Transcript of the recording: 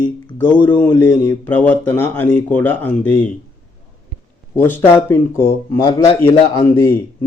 గౌరవం లేని ప్రవర్తన అని కూడా అంది. ఒస్టాపెంకో మరలా ఇలా అంది.